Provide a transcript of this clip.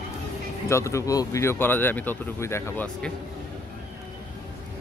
যতটুকু ভিডিও করা যায় আমি ততটুকুই দেখাবো আজকে।